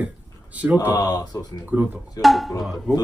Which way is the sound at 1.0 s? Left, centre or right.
Left.